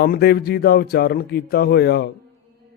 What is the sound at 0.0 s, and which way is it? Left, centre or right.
Speech, left.